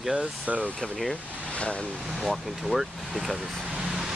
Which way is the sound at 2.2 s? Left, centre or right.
Centre.